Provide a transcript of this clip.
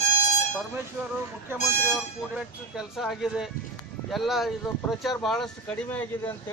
ಪರಮೇಶ್ವರು ಮುಖ್ಯಮಂತ್ರಿಯವರು ಕೂಡ ಕೆಲಸ ಆಗಿದೆ, ಎಲ್ಲ ಇದು ಪ್ರಚಾರ ಭಾಳಷ್ಟು ಕಡಿಮೆ ಆಗಿದೆ ಅಂತ.